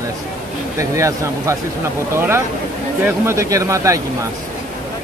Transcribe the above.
Δεν χρειάζεται να αποφασίσουν από τώρα. Και έχουμε το κερματάκι μας.